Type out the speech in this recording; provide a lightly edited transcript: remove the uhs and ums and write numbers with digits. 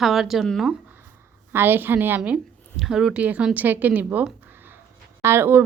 খাওয়ার জন্য। আর এখানে আমি রুটি এখন ছেঁকে নিব। আর ওর